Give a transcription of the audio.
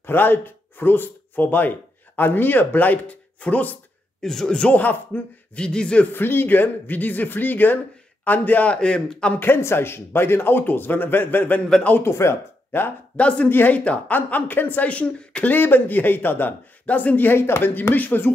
Prallt Frust vorbei. An mir bleibt Frust so haften wie diese Fliegen am Kennzeichen bei den Autos, wenn Auto fährt. Ja, das sind die Hater. Am Kennzeichen kleben die Hater dann. Das sind die Hater, wenn die mich versuchen.